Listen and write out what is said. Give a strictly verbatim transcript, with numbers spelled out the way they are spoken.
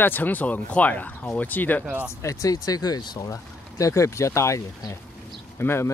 在成熟很快啦，我记得，哎，这这颗也熟了，这颗也比较大一点，哎，有没有？有没有？